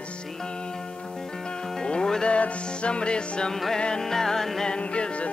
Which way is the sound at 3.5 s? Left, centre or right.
Centre.